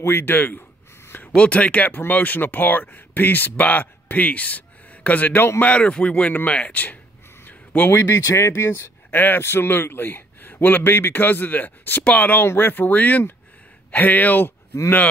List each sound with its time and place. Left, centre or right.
0.0 s speech: left
1.0 s a sound: left
1.3 s speech: left
7.4 s a sound: left
7.9 s speech: left
12.4 s speech: left